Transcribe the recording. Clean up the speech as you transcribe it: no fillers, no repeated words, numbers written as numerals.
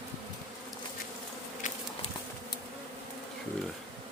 Şöyle.